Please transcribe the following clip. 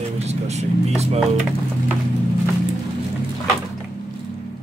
We just go straight beast mode.